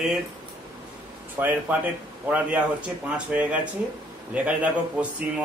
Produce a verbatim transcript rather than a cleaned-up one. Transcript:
ছয়ের পাটে পড়া দেওয়া হচ্ছে, পাঁচ হয়ে গেছে। লেখা দেখো পশ্চিম।